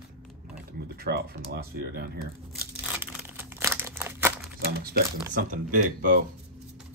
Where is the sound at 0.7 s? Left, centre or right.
Right.